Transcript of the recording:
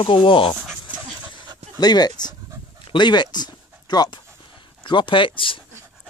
Tug of war. Leave it. Leave it. Drop. Drop it.